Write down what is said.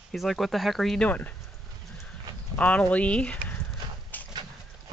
He's like, what the heck are you doing? Annalie.